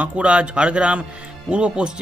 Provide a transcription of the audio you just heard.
Bankura, Jhargram, Purba Paschim.